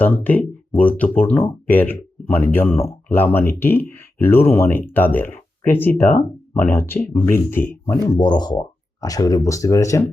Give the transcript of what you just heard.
গুরুত্বপূর্ণ, পের মানে জন্য, লা মানে টি, লোরো মানে তাদের, ক্রেসিতা মানে হচ্ছে বৃদ্ধি মানে বড় হওয়া। আশা করি বুঝতে পেরেছেন।